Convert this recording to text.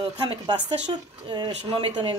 کمی که بسته شد، شما می‌تونین.